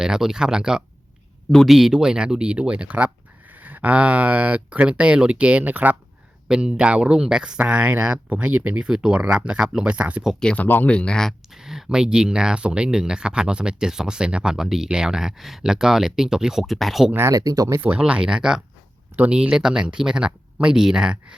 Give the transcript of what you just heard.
นะครับตัวนี้ค่าพลังก็ ดูดีด้วยนะ ดูดีด้วยนะครับ เคลเมนเต้โรดิเกสนะครับ เป็นดาวรุ่งแบ็กซ้ายนะ ผมให้ยืนเป็นมิดฟิลด์ตัวรับนะครับ ลงไป 36 เกมสำรอง1นะฮะ ไม่ยิงนะ ส่งได้1นะครับ ผ่านบอลสำเร็จ 72%นะ ผ่านบอลดีอีกแล้วนะฮะ แล้วก็เรตติ้งจบที่ 6.86 นะ เรตติ้งจบไม่สวยเท่าไหร่นะ ก็ ตัวนี้เล่นตำแหน่งที่ไม่ถนัดไม่ดีนะฮะ